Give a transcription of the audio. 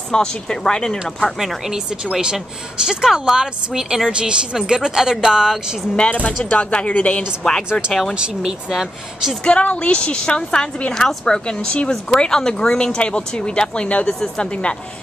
Small. She'd fit right into an apartment or any situation. She's just got a lot of sweet energy. She's been good with other dogs. She's met a bunch of dogs out here today and just wags her tail when she meets them. She's good on a leash. She's shown signs of being housebroken, and she was great on the grooming table too. We definitely know this is something that